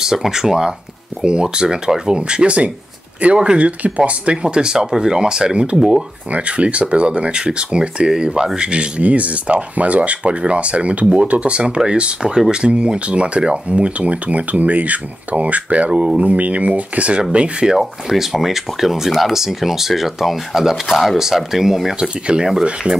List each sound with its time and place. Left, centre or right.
0.0 s speech: centre
6.3 s speech: right
17.2 s speech: right
17.7 s speech: centre